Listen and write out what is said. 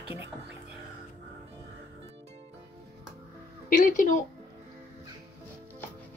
Kine kuhinje. Piletinu.